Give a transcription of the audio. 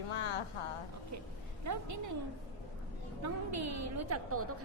มากค่ะ โอเค แล้วนิดนึง น้องบีรู้จักโตโต้